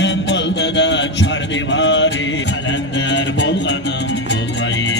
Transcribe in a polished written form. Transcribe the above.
Bo'ldi-da chordivori qalandar bo'lganim bo'lg'ay.